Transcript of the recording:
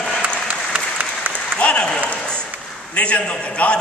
Warner Brothers, Legend of the Guardians.